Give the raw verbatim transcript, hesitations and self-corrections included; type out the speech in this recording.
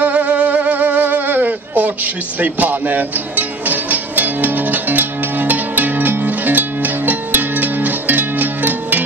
О, чистий пане.